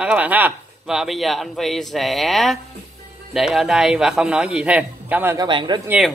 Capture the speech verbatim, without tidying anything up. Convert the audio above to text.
Các bạn ha. Và bây giờ anh Phi sẽ để ở đây và không nói gì thêm. Cảm ơn các bạn rất nhiều.